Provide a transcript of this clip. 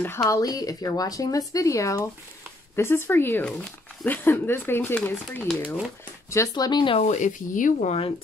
Holly, if you're watching this video, this is for you. This painting is for you. Just let me know if you want.